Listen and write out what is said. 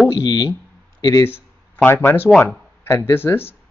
OE, it is 5 minus 1, and this is